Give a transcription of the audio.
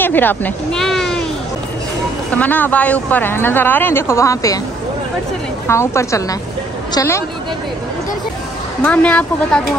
फिर आपने? नहीं। तो मना अब आए ऊपर है, नजर आ रहे हैं, देखो वहाँ पे है। ऊपर चलें? हाँ ऊपर चलना है, चलें। माँ मैं आपको बता दूँ।